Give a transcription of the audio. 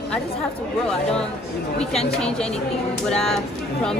I just have to grow. We can't change anything, whether from